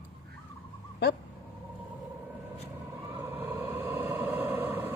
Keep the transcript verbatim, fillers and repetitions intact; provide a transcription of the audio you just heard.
ปึ๊บ